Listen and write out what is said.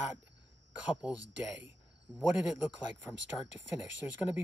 Couple's day. What did it look like from start to finish? There's going to be